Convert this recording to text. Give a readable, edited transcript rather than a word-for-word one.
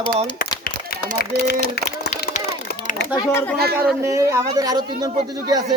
এবং আমাদের হতাশ হওয়ার কোনো কারণ নেই, আমাদের আরো তিনজন প্রতিযোগী আছে।